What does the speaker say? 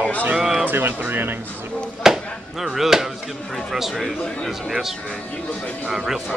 All season, 2 and 3 innings. Not really. I was getting pretty frustrated as of yesterday. Real frustrated.